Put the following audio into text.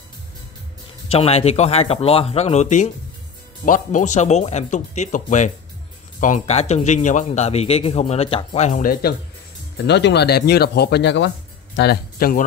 Trong này thì có hai cặp loa rất là nổi tiếng, Bose 464 em tiếp tục về. Còn cả chân riêng nha bác, tại vì cái khung này nó chặt quá em không để chân. Thì nói chung là đẹp như đập hộp nha các bác. Đây này, chân của nó.